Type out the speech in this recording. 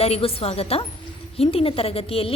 ಎಲ್ಲರಿಗೂ ಸ್ವಾಗತ. ಹಿಂದಿನ ತರಗತಿಯಲ್ಲಿ.